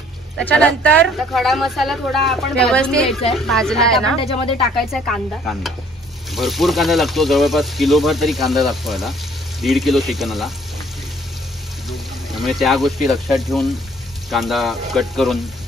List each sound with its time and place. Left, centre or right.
0.4 s speech: centre
12.3 s speech: centre